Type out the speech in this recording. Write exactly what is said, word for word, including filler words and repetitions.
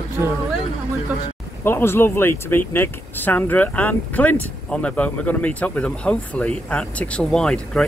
Well, that was lovely to meet Nick, Sandra and Clint on their boat. We're going to meet up with them hopefully at Tixall Wide. Great.